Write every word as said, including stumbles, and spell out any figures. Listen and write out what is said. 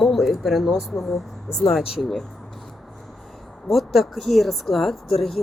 І переносному значенні. От такий розклад, дорогі.